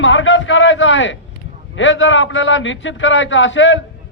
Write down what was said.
मार्गच काढायचा आहे. हे जर आपल्याला निश्चित करायचं असेल.